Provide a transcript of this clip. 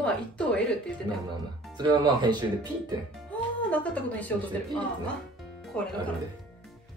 は一頭を得るって言ってたよ。まあまあまあ、それはまあ編集でピーってね。ああ、なかったことにしようとしてる。ピーってね。ああ、これだから。あるんで。